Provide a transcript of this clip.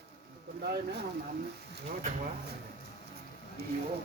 ต้องได้ไหมห้องน้ำ เนาะจังหวะ มีอยู่